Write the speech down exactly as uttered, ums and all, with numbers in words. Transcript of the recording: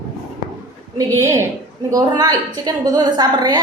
இன்னைக்கு இன்னைக்கு ஒரு நாள் சிக்கன் குதுவதை சாப்பிட்றியா?